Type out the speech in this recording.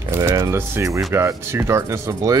And then let's see, we've got 2 Darkness Ablaze.